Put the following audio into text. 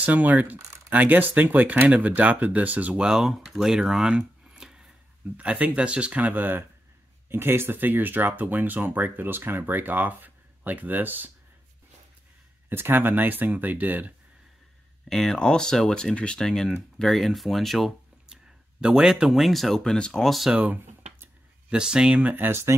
Similar, I guess Thinkway kind of adopted this as well later on. I think that's just kind of a, in case the figures drop, the wings won't break, but it'll just kind of break off like this. It's kind of a nice thing that they did. And also what's interesting and very influential, the way that the wings open is also the same as